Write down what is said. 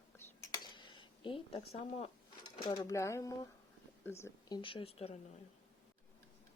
І так само проробляємо з іншою стороною.